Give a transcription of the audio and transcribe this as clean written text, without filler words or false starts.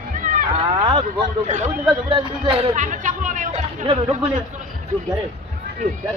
Ah, kubongo ndokuda kuti ngazobuda ndise here. Ndinokufunira. Ndogare. Iwe.